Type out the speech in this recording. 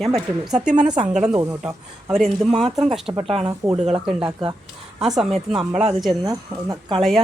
പറ്റുള്ളൂ. സത്യം പറഞ്ഞാൽ സങ്കടം തോന്നും കേട്ടോ. അവരെന്തുമാത്രം കഷ്ടപ്പെട്ടാണ് കൂടുകളൊക്കെ ഉണ്ടാക്കുക. ആ സമയത്ത് നമ്മളത് ചെന്ന് കളയുക.